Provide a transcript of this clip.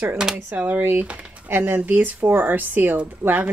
Certainly celery. And then these four are sealed. Lavender.